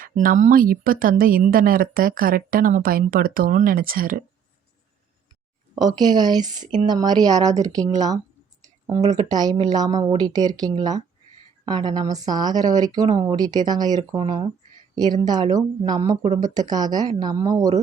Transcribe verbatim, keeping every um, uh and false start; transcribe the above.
நம்ம இப்போ தந்த இந்த நேரத்தை கரெக்டாக நம்ம பயன்படுத்தணும்னு நினச்சாரு. ஓகே கைஸ், இந்த மாதிரி யாராவது இருக்கீங்களா? உங்களுக்கு டைம் இல்லாமல் ஓடிட்டே இருக்கீங்களா? ஆனால் நம்ம சாகிற வரைக்கும் நம்ம ஓடிட்டே தாங்க இருக்கணும். இருந்தாலும் நம்ம குடும்பத்துக்காக நம்ம ஒரு.